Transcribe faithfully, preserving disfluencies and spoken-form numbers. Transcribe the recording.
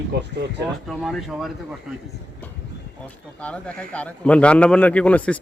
কষ্ট হচ্ছে না? কষ্ট মানে সবারই তো কষ্ট হইতেছে। কষ্ট কারে দেখায় কারে। মানে রান্না বান্নার কি কোনো সিস্টেম?